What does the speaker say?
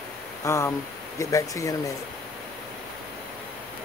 Get back to you in a minute.